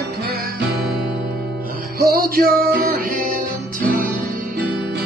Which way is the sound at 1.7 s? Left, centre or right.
Right.